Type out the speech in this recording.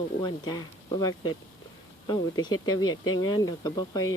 คอ้วนจ้า เพราะว่าเกิด เฮาแต่เฮ็ดแต่เวียกแต่งาน เราก็บ่ค่อย